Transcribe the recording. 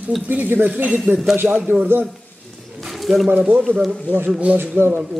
Bu 1-2 metre gitmedi. Taşı aldı oradan. Benim araba orada, ben bulaşıklar var.